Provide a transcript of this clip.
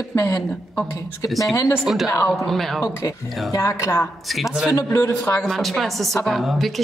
Gibt mehr Hände. Okay. Es gibt mehr Hände, es gibt mehr Augen. Und mehr Augen. Okay. Ja, klar. Was für eine blöde Frage von mir. Manchmal ist es sogar wirklich.